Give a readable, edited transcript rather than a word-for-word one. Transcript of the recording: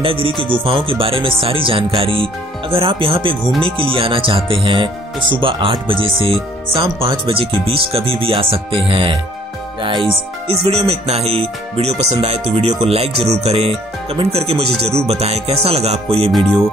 खंडगिरी की गुफाओं के बारे में सारी जानकारी। अगर आप यहाँ पे घूमने के लिए आना चाहते हैं तो सुबह 8 बजे से शाम 5 बजे के बीच कभी भी आ सकते हैं। गाइस, इस वीडियो में इतना ही। वीडियो पसंद आए तो वीडियो को लाइक जरूर करें, कमेंट करके मुझे जरूर बताएं कैसा लगा आपको ये वीडियो।